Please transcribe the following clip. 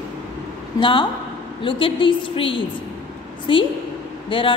Now look at these trees. See, there are